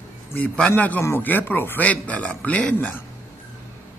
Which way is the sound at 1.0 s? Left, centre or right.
Left.